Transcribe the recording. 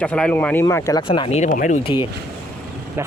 จะสไลด์ลงมานี่มากจะลักษณะนี้เดี๋ยวผมให้ดูอีกที นะ